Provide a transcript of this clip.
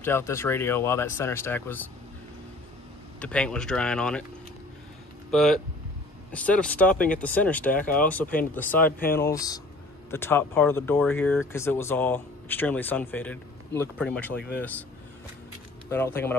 Out this radio while that center stack was, the paint was drying on it. But instead of stopping at the center stack, I also painted the side panels, the top part of the door here, because it was all extremely sun faded. It looked pretty much like this. But I don't think I'm gonna